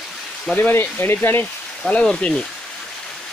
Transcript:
മതി മതി, എണീറ്റാണി, തല തോർത്തി ഇനി.